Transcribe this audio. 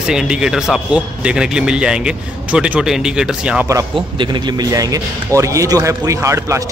से इंडिकेटर्स आपको देखने के लिए मिल जाएंगे, छोटे छोटे इंडिकेटर्स यहाँ पर आपको देखने के लिए मिल जाएंगे। और ये जो है पूरी हार्ड प्लास्टिक।